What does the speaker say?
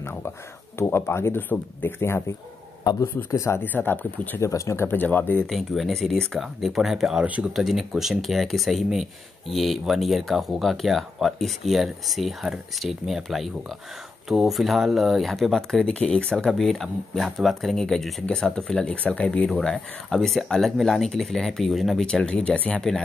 होगा। तो अब आगे दोस्तों देखते हैं यहाँ पे। अब दोस्तों उसके साथ ही साथ आपके पूछे गए प्रश्नों का पे जवाब दे देते हैं Q&A series का। देख पा रहे हैं यहाँ पे आरुषि गुप्ता जी ने क्वेश्चन किया है कि सही में ये 1 ईयर का होगा क्या और इस ईयर से हर स्टेट में अप्लाई होगा। तो फिलहाल यहाँ पे बात करें, देखिए 1 साल का बीएड, अब यहाँ पे बात करेंगे ग्रेजुएशन के साथ, तो फिलहाल 1 साल का ही बीएड हो रहा है। अब इसे अलग में लाने के लिए फिलहाल यहाँ पे योजना भी चल रही है। जैसे यहाँ पे